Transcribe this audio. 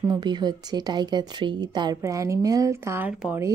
Movie হচ্ছে tiger 3, তারপর animal, তারপরে।